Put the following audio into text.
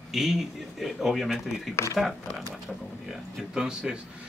Y obviamente dificultad para nuestra comunidad. Entonces,